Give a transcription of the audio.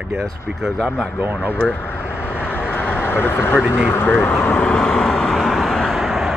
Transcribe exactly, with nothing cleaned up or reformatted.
I guess, because I'm not going over it. But it's a pretty neat bridge.